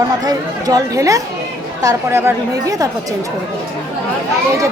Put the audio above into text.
মাথায় জল ঢেলে তারপরে আবার রুমে গিয়ে তারপর চেঞ্জ করবো। এই যে।